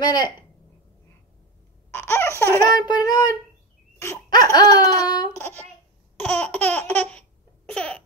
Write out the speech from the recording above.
Minute. Put it on, put it on. Uh-oh.